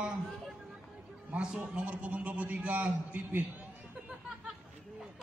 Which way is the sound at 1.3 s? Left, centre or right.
Centre.